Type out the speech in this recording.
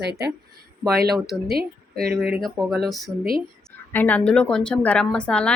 అయితే బాయిల్ అవుతుంది, వేడివేడిగా పొగలు వస్తుంది. అండ్ అందులో కొంచెం గరం మసాలా.